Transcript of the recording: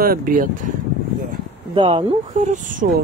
Обед. Да. Да, ну хорошо.